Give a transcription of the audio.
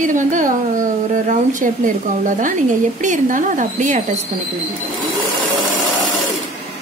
இது வந்து ஒரு ரவுண்ட் ஷேப்பில் இருக்கும், அவ்வளோதான். நீங்கள் எப்படி இருந்தாலும் அதை அப்படியே அட்டாச் பண்ணிக்க வேண்டியது.